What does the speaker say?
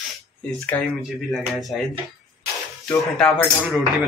इसका ही मुझे भी लगा है शायद। तो फटाफट हम रोटी।